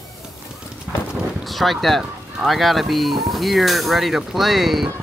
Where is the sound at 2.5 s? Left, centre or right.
Centre.